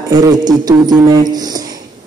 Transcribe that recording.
e rettitudine.